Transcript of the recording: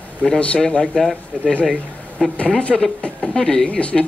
We don't say it like that. They say, the proof of the pudding is in